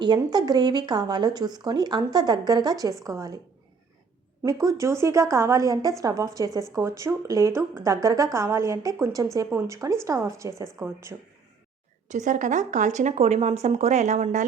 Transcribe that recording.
ఎంత గ్రేవీ కావాలో చూసుకొని అంత దగ్గరగా చేసుకోవాలి. మీకు జ్యూసీగా కావాలి అంటే స్టవ్ ఆఫ్ చేసేసుకోవచ్చు, లేదు దగ్గరగా కావాలి అంటే కొంచెం సేపు ఉంచుకొని స్టవ్ ఆఫ్ చేసేసుకోవచ్చు. చూసారు కదా కాల్చిన కోడి మాంసం కూర ఎలా వండాలో.